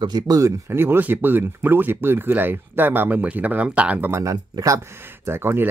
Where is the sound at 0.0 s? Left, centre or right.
Right.